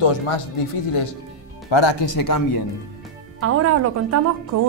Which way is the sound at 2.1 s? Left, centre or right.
Left.